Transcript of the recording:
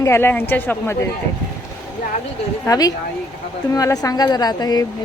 घ्यायला ह्यांच्या शॉपमध्ये येते. भाभी, तुम्ही मला सांगा जरा आता हे.